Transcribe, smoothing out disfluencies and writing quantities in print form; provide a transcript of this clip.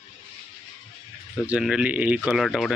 ତ ଜେନେରାଲି ଏହି କଲର୍ଟା ଗୋଟେ।